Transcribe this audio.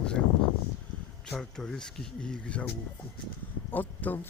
Muzeum Czartoryskich i ich zaułku. Odtąd